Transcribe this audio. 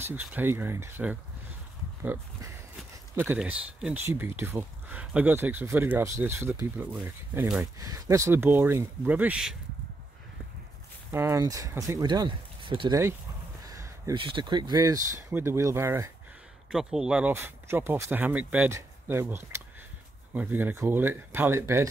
Seuss playground. So, but look at this, isn't she beautiful? I got to take some photographs of this for the people at work. Anyway, that's the boring rubbish, and I think we're done for today. It was just a quick viz with the wheelbarrow. Drop all that off, drop off the hammock bed there, well, whatever you're going to call it, pallet bed.